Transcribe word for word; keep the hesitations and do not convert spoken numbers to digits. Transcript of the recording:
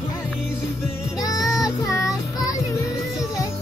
No time for losing.